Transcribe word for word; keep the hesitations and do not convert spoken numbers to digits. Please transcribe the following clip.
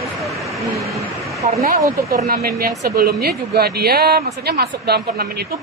Hmm, karena untuk turnamen yang sebelumnya juga dia maksudnya masuk dalam turnamen itu.